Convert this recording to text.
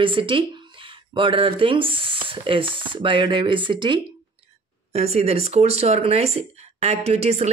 Biodiversity. What are things? Yes, biodiversity. See, there is schools to organize activities.